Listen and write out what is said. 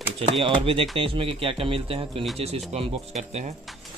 तो चलिए और भी देखते हैं इसमें कि क्या क्या मिलते हैं। तो नीचे से इसको अनबॉक्स करते हैं।